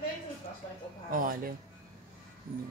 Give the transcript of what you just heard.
Olha.